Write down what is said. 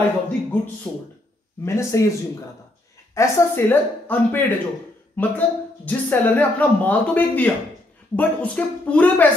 Of the good sold. मैंने सही assume करा था। ऐसा सेलर अनपेड है जो, मतलब जिस सेलर ने अपना माल तो बेच दिया बट उसके पूरे पैसे।